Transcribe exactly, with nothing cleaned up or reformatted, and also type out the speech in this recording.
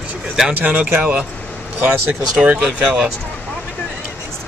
Downtown Ocala. Classic historic Ocala.